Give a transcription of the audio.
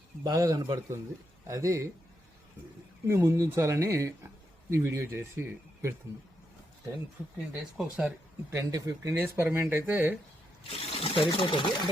బాగా కనపడుతుంది. అది మీ ముందుంచాలని ఈ వీడియో చేసి పెడుతుంది. 10-15 డేస్కి ఒకసారి, 10 to 15 days permanent అయితే సరిపోతుంది. అంటే.